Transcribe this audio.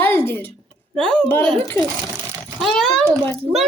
Güzeldir. Barbekü. Çok da.